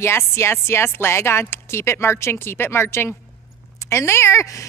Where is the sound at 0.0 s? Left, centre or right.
Left.